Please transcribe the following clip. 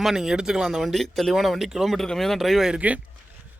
நீங்கள் எடுத்துக்கலாம் அந்த வண்டி. தெளிவான வண்டி, கிலோமீட்டர் கம்மியாக தான் டிரைவ் ஆகிருக்கு.